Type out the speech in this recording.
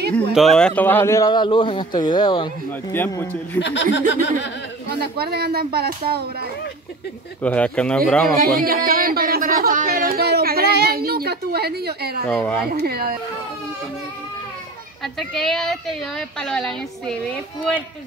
Todo esto va a salir a la luz en este video. No hay tiempo, chile. Cuando acuerden anda embarazado, Brian. O sea, que no es broma, pues. Ya estaba embarazado, pero Brian nunca tuvo ese niño. Era de Brian, era de... Hasta que llega este video de Palo Galán se ve fuerte.